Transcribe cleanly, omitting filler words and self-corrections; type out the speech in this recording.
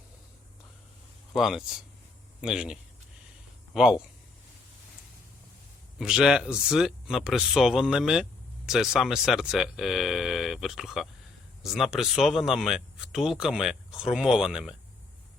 Фланець нижній. Вал. Вже з напресованими, це саме серце вертлюга, з напресованими втулками хромованими.